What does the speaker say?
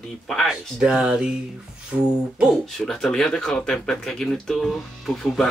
Device dari Voopoo. Sudah terlihat ya kalau template kayak gini tuh Voopoo.